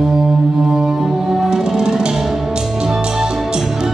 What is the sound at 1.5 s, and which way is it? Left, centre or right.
Music, right.